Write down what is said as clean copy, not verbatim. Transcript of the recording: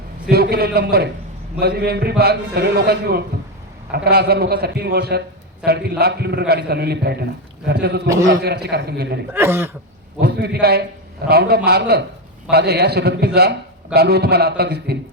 Save केलेले number आहे. माझी मेमरी भाग मी सगळे लोकांची ओळखतो. 11,000 लोकांसाठी 3 वर्षात 3.5 लाख किलोमीटर गाडी चालवली प्लॅटिना. घरच्या तो रातचे कार्यक्रम गेलेले. वस्तू इथे काय, राऊंड मारलं, माझ्या या शेतात बी जा, गालू तुम्हाला आता दिसतील.